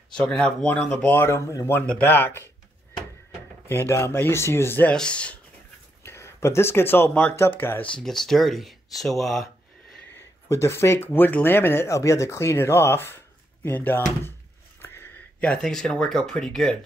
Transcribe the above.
So I'm going to have one on the bottom and one in the back. And I used to use this, but this gets all marked up, guys, and gets dirty. So with the fake wood laminate, I'll be able to clean it off. And yeah, I think it's going to work out pretty good.